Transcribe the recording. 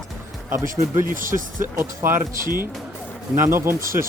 Abyśmy byli wszyscy otwarci na nową przyszłość.